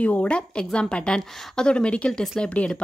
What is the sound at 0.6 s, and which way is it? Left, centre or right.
Speech, centre.